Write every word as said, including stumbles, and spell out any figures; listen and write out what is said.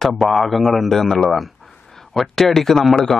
ഭാഗങ്ങളുണ്ട് എന്നുള്ളതാണ്. ഒറ്റയടിക്ക് നമ്മൾ.